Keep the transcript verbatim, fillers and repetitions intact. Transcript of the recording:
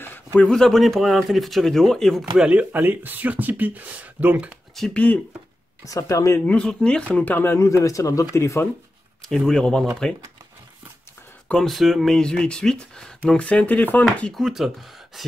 Vous pouvez vous abonner pour regarder les futures vidéos et vous pouvez aller, aller sur Tipeee. Donc Tipeee, ça permet de nous soutenir, ça nous permet à nous d'investir dans d'autres téléphones et de vous les revendre après. Comme ce Meizu X huit. Donc c'est un téléphone qui coûte, si